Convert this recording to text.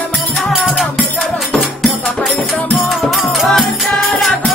మందార మకరంద.